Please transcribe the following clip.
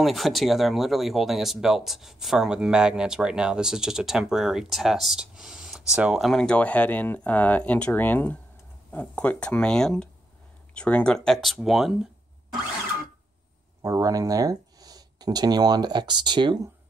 Only put together, I'm literally holding this belt firm with magnets right now. This is just a temporary test. So I'm going to go ahead and enter in a quick command. So we're going to go to X1. We're running there. Continue on to X2.